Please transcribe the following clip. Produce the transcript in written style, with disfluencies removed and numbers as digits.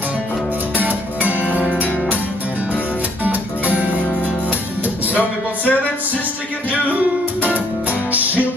Some people say that sister can do. She'll